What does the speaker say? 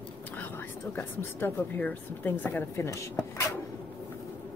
Oh, I still got some stuff up here, some things I got to finish.